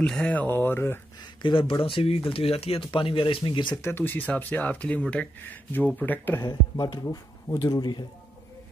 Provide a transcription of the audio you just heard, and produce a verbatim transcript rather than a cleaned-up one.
है और कई बार बड़ों से भी गलती हो जाती है तो पानी वगैरह इसमें गिर सकता है, तो इस हिसाब से आपके लिए प्रोटेक्ट जो प्रोटेक्टर है वाटर प्रूफ वो ज़रूरी है।